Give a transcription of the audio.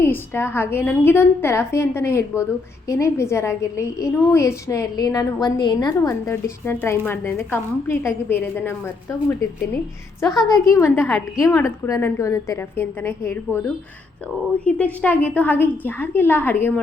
ಇಷ್ಟ. ಹಾಗೆ ನನಗಿದೊಂದು ಥೆರಪಿ ಅಂತಲೇ ಹೇಳ್ಬೋದು. ಏನೇ ಬೇಜಾರಾಗಿರಲಿ, ಏನೋ ಯೋಚನೆ ಇರಲಿ, ನಾನು ಏನಾದ್ರು ಒಂದು ಡಿಶ್ನ ಟ್ರೈ ಮಾಡಿದೆ ಅಂದರೆ ಕಂಪ್ಲೀಟಾಗಿ ಬೇರೆದನ್ನು ಮರ್ತೋಗ್ಬಿಟ್ಟಿರ್ತೀನಿ. ಸೊ ಹಾಗಾಗಿ ಒಂದು ಅಡುಗೆ ಮಾಡೋದು ಕೂಡ ನನಗೆ ಒಂದು ಥೆರಪಿ ಅಂತಲೇ ಹೇಳ್ಬೋದು. ಸೊ ಇದಿಷ್ಟ ಆಗಿತ್ತು. ಹಾಗೆ ಯಾರಿಗೆಲ್ಲ ಅಡುಗೆ.